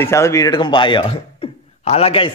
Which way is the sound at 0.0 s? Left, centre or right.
Centre.